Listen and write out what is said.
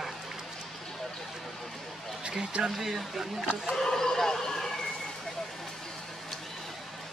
ឆ្កែច្រើនវា។